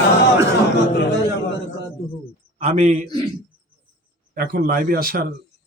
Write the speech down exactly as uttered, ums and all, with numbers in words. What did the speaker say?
আমি এখন লাইভে আসার।